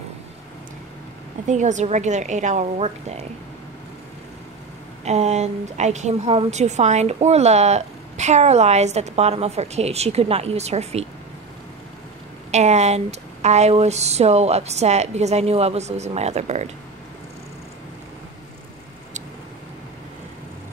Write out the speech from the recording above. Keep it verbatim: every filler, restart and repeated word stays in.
I think it was a regular eight-hour workday. And I came home to find Orla paralyzed at the bottom of her cage. She could not use her feet. And I was so upset because I knew I was losing my other bird.